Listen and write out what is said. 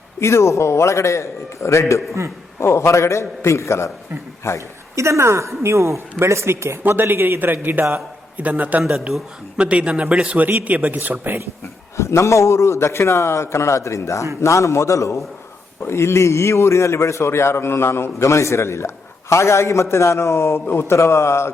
ಇದು ಒಳಗಡೆ ರೆಡ್, ಹೊರಗಡೆ ಪಿಂಕ್ ಕಲರ್ ಹಾಗೆ. ಇದನ್ನ ನೀವು ಬೆಳೆಸಲಿಕ್ಕೆ ಮೊದಲಿಗೆ ಇದರ ಗಿಡ ಇದನ್ನ ತಂದದ್ದು ಮತ್ತೆ ಇದನ್ನ ಬೆಳೆಸುವ ರೀತಿಯ ಬಗ್ಗೆ ಸ್ವಲ್ಪ ಹೇಳಿ. ನಮ್ಮ ಊರು ದಕ್ಷಿಣ ಕನ್ನಡ ಆದ್ರಿಂದ ನಾನು ಮೊದಲು ಇಲ್ಲಿ ಈ ಊರಿನಲ್ಲಿ ಬೆಳೆಸುವವರು ಯಾರನ್ನು ನಾನು ಗಮನಿಸಿರಲಿಲ್ಲ. ಹಾಗಾಗಿ ಮತ್ತೆ ನಾನು ಉತ್ತರ.